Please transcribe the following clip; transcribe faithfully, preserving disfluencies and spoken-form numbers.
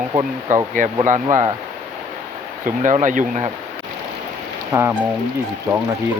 คนเก่าแก่โบราณว่า สุมแล้วไล่ยุงนะครับ ห้าโมงยี่สิบสองนาที。